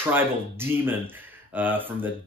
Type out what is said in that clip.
Tribal demon from the